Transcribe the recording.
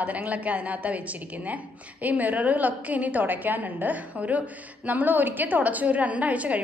സാധനങ്ങളൊക്കെ അതിനകത്താണ് വെച്ചിരിക്കുന്നത്. ഈ മിററുകളൊക്കെ ഇനി തുടയ്ക്കാനുണ്ട്. നമ്മൾ ഒരിക്കൽ തുടച്ച് ഒരു രണ്ടാഴ്ച കഴിയും.